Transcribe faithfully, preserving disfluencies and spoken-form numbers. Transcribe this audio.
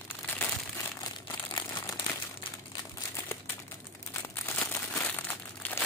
(no speech)